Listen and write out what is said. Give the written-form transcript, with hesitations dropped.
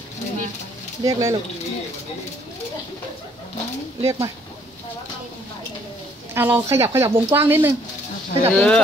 เรียกเลยลูก เรียกมา อ่ะเราขยับวงกว้างนิดนึง ขยับวง